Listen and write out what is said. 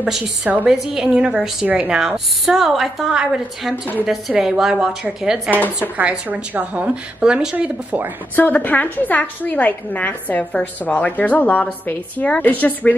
But she's so busy in university right now. So I thought I would attempt to do this today while I watch her kids and surprise her when she got home. But let me show you the before. So the pantry's actually like massive, first of all. Like there's a lot of space here. It's just really